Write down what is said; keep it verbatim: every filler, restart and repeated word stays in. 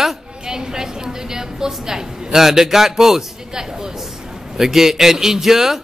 Can crash into the post guard. Uh, the guard post. The guard post. Okay, and injure.